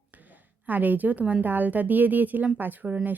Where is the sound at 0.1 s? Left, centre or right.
Right.